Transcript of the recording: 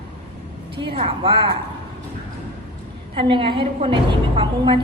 ที่ถามว่า ทำยังไงให้ทุกคนในทีมมีความมุ่งมั่น